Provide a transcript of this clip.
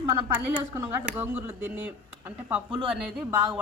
మనం పల్లీలు వేసుకున్నాం కాబట్టి గోంగూరలు దీన్ని అంటే పప్పులు అనేది బాగా.